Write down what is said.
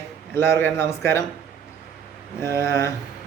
എല്ലാവർക്കും എന്റെ നമസ്കാരം.